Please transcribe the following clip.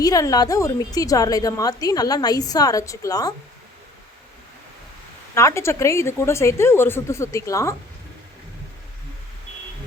ஈரம் இல்லாத ஒரு மிக்சி ஜாரில் இதை மாற்றி நல்லா நைஸாக அரைச்சிக்கலாம். நாட்டு சர்க்கரையும் இது கூட சேர்த்து ஒரு சுற்று சுற்றிக்கலாம்.